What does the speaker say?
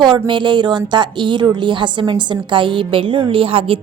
Board ಮೇಲೆ ಇರುವಂಥ ಈರುಳ್ಳಿ, ಹಸಿಮೆಣಸಿನಕಾಯಿ, ಬೆಳ್ಳುಳ್ಳಿ ಹಾಗೆ.